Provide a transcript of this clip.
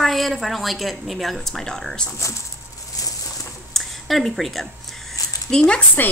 It. If I don't like it, maybe I'll give it to my daughter or something. That'd be pretty good. The next thing.